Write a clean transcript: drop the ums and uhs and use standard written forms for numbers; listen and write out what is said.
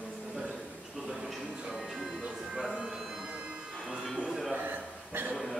Сказали, что за куча мусора, почему туда высыпается этот мусор. Возле озера по дороге.